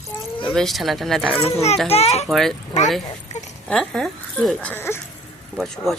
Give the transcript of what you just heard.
তো বেশ ঠান্ডা ঠান্ডা দারুণ ঘুমটা হয়েছে ঘরে ঘরে। হ্যাঁ হ্যাঁ, কী হয়েছে? বসো বসো।